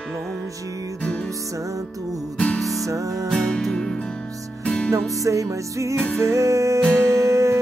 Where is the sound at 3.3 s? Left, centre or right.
Centre.